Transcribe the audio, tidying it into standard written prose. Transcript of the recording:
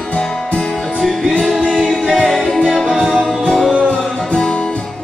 To believe they never would.